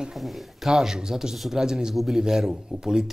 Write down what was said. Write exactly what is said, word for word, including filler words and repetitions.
Nikad ni videli. Kažu, zato što su građani izgubili veru u politiku.